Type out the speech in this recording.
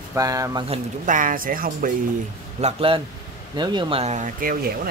Và màn hình của chúng ta sẽ không bị lật lên nếu như mà keo dẻo này.